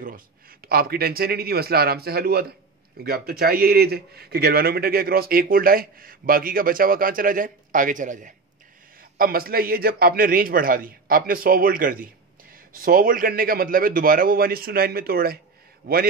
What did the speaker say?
Cross, तो आपकी tension ही नहीं थी, मसला आराम से हल हुआ था, क्योंकि आप तो चाह यही रहे थे कि गैल्वेनोमीटर के अक्रॉस 1 वोल्ट आए, बाकी का बचा हुआ कहाँ चला जाए, आगे चला जाए। अब मसला ये, जब आपने रेंज बढ़ा दी, आपने 100 वोल्ट कर दी, 100 वोल्ट करने का मतलब है दोबारा वो 1:9 में तोड़ रहा है। 1।